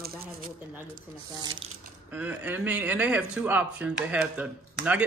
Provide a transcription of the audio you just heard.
I have it with the nuggets and the fries. I mean, and they have two options. They have the nugget.